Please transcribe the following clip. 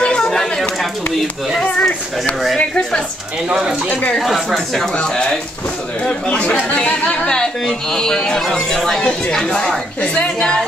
Now you never have to leave the. Merry Christmas. And Norma Jean. I forgot to take off the tag, so there you go. Thank you, Bethany. Is that not?